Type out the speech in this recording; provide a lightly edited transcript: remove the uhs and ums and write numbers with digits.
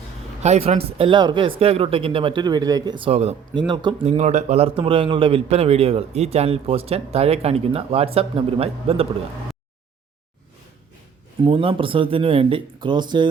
Hi friends, എല്ലാവർക്കും SK അഗ്രോടെക്കിന്റെ മറ്റൊരു വീഡിയോയിലേക്ക് സ്വാഗതം. നിങ്ങൾക്കും നിങ്ങളുടെ വളർത്തുമൃഗങ്ങളുടെ വിൽപ്പന വീഡിയോകൾ ഈ ചാനലിൽ പോസ്റ്റ് ചെയ്യാൻ താഴെ കാണിക്കുന്ന വാട്സാപ്പ് നമ്പരുമായി ബന്ധപ്പെടുക. മൂന്നാം പ്രസവത്തിന് വേണ്ടി ക്രോസ് ചെയ്ത്.